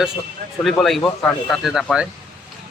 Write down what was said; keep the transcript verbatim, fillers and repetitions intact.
চলিব লাগিব, কাৰণ তাতে নাপায়।